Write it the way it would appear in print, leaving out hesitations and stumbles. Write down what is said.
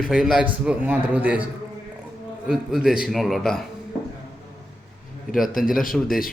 5 ലാക്സ് മാത്രമേ ഉദ്ദേശിക്കുന്നുള്ളൂ കേട്ടോ. 25 ലക്ഷം.